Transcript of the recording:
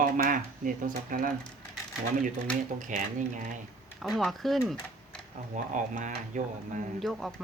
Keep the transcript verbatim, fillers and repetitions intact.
ออกมา นี่ตรงสำคัญแล้วหัวมันอยู่ตรงนี้ตรงแขนนี่ไง เอาหัวขึ้น เอาหัวออกมาโยกออกมา ยกออก